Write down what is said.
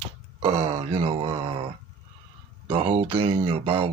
The whole thing about